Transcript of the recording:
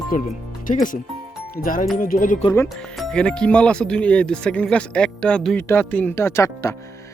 করবেন, ঠিক আছে? যারা নিবেন যোগাযোগ করবেন। এখানে কি মাল আছে? দুই সেকেন্ড ক্লাস, একটা, দুইটা, তিনটা, চারটা।